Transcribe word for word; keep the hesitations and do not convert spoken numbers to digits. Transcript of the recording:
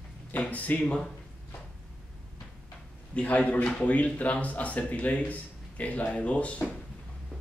Enzima dihidrolipoil transacetylase, que es la E dos.